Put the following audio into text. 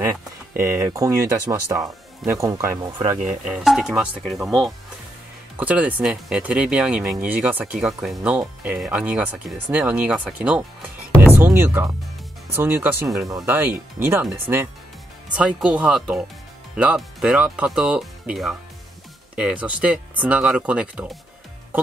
ね、購入いたしました。ね、今回もフラゲ、してきましたけれども、こちらですね、テレビアニメ虹ヶ咲学園の、兄ヶ崎ですね、兄ヶ崎の、挿入歌シングルの第2弾ですね。最高ハート、ラ・ベラパトリア、そして、つながるコネクト。こ